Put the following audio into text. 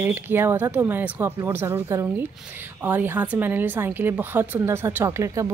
Edit किया हुआ था, तो मैं इसको अपलोड ज़रूर करूँगी। और यहाँ से मैंने लिए साई के लिए बहुत सुंदर सा चॉकलेट का।